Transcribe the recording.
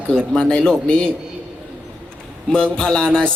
เกิดมาในโลกนี้ เมืองพาราณ